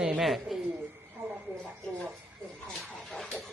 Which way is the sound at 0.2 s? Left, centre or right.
Centre.